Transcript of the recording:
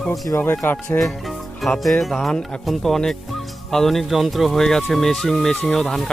কিভাবে কাটছে হাতে ধান। এখন তো অনেক আধুনিক যন্ত্র হয়ে গেছে, মেশিনেও ধান।